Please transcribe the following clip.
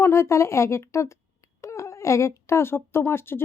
হয় তাহলে এক একটা সপ্তম আশ্চর্য।